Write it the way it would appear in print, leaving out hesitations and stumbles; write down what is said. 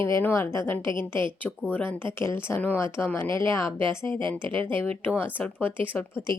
ನೀವೇನು ಅರ್ಧ ಗಂಟೆಗಿಂತ ಹೆಚ್ಚು ಕೂರೋಂಥ ಕೆಲಸನೋ ಅಥವಾ ಮನೇಲೇ ಅಭ್ಯಾಸ ಇದೆ ಅಂತೇಳಿದ್ರೆ ದಯವಿಟ್ಟು ಸ್ವಲ್ಪ ಹೊತ್ತಿಗೆ ಸ್ವಲ್ಪ ಹೊತ್ತಿಗೆ.